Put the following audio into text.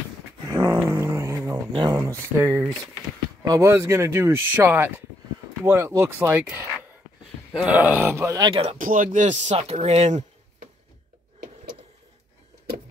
Go down the stairs. I was gonna do a shot what it looks like, but I gotta plug this sucker in.